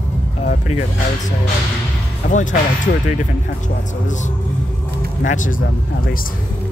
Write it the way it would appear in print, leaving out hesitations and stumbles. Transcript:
Pretty good, I would say. I've only tried like 2 or 3 different hack squats, so this matches them at least.